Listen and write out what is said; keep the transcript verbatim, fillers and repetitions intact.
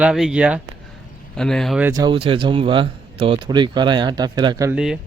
આવી ગયા અને હવે જવું છે જમવા, તો થોડીક વાર અહીં આટા ફેરા કરી લઈએ.